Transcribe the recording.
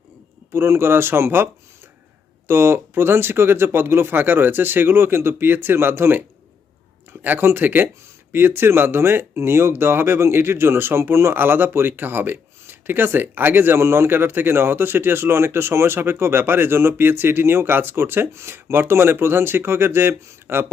পূরণ করা সম্ভব। তো প্রধান শিক্ষকের যে পদগুলো ফাঁকা রয়েছে, সেগুলোও কিন্তু পিএসসির মাধ্যমে, এখন থেকে পিএসসির মাধ্যমে নিয়োগ দেওয়া হবে এবং এটির জন্য সম্পূর্ণ আলাদা পরীক্ষা হবে, ঠিক আছে? আগে যেমন নন ক্যাডার থেকে নেওয়া হতো, সেটি আসলে অনেকটা সময় সাপেক্ষ ব্যাপার। এজন্য পিএসসি এটি নিয়েও কাজ করছে। বর্তমানে প্রধান শিক্ষকের যে